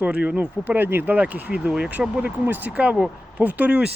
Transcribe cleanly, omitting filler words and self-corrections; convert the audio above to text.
Ну, в попередніх далеких відео. Якщо буде комусь цікаво, повторюсь.